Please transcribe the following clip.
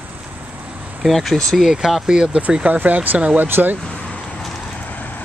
You can actually see a copy of the free Carfax on our website.